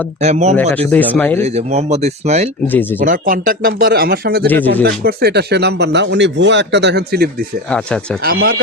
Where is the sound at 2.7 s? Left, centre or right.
Centre.